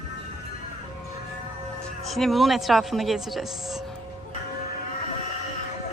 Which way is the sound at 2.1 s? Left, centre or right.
Centre.